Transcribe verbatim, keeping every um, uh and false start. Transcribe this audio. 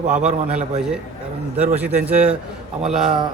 आभार मानायला पाहिजे, कारण दरवर्षी त्यांचं आम्हाला.